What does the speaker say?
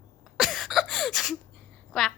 Quack.